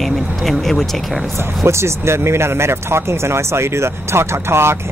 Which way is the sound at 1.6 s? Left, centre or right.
Right.